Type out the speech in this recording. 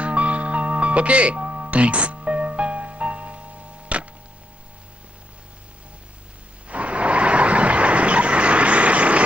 Okay, thanks.